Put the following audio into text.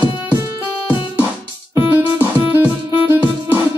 (no speech)